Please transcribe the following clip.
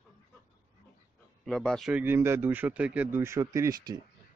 বাৎসরিক ডিম দেয় 200 থেকে 230টি।